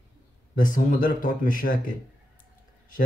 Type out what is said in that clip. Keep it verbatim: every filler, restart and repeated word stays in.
بس هم دول بتوع مشاكل.